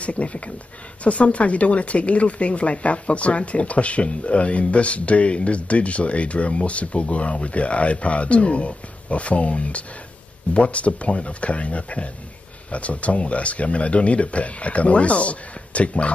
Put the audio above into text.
Significant. So sometimes you don't want to take little things like that for granted. A question, in this day, in this digital age where most people go around with their iPads or phones, what's the point of carrying a pen? That's what someone would ask you. I mean, I don't need a pen. I can always take my